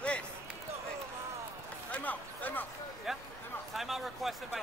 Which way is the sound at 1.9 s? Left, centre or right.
Left.